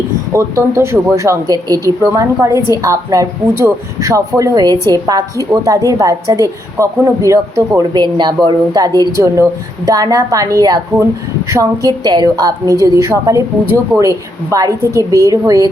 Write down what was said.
অত্যন্ত শুভ সংকেত। এটি প্রমাণ করে যে আপনার পুজো সফল হয়েছে। পাখি ও তাদের বাচ্চাদের কখনো বিরক্ত করবেন না, বরং তাদের জন্য দানা পানি রাখুন। সংকেত 13, আপনি যদি সকালে পুজো করে বাড়ি থেকে বের হয়ে